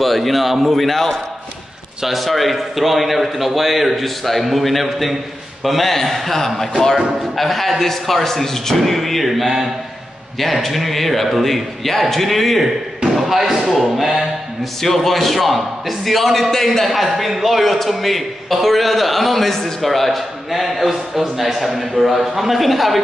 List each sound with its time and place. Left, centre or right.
0.0 s a man's voice: centre
2.0 s a man's voice: centre
13.0 s slam: right
13.4 s a sound: centre
13.7 s a sound: centre
14.8 s a man's voice: centre
16.9 s a man's voice: centre